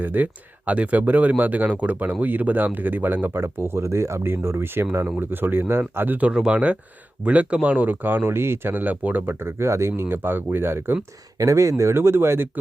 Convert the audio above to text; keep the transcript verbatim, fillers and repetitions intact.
அது பிப்ரவரி மாதத்துக்கான கொடுப்பனவு இருபதாம் தேதி வழங்கப்பட போகிறது அப்படின்ற ஒரு விஷயம் நான் உங்களுக்கு சொல்லியிருந்தேன். அது தொடர்பான விளக்கமான ஒரு காணொளி சேனலில் போடப்பட்டிருக்கு, அதையும் நீங்கள் பார்க்கக்கூடியதாக இருக்கும். எனவே இந்த எழுபது வயதுக்கு